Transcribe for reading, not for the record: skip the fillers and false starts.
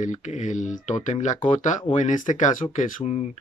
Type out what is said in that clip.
El tótem Lakota, o en este caso que es un